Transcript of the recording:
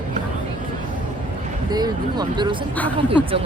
내일 누구 맘대로 센트럴파크 일정을.